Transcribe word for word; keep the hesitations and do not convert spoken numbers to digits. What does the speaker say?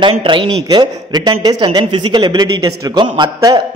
ட்ரைனிக்கு written test and then physical ability test இருக்கும். மற்ற.